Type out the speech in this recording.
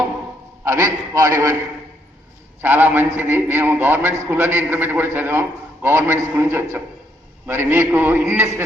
అవే వాడేవాడు. చాలా మంచిది. మేము గవర్నమెంట్ స్కూల్లోనే ఇంటర్మీడియట్ కూడా చదివాం, గవర్నమెంట్ స్కూల్ నుంచి వచ్చాం. మరి మీకు ఇన్ని.